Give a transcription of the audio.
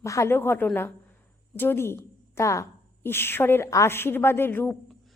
ভালো ঘটনা যদি তা ঈশ্বরের আশীর্বাদের রূপ।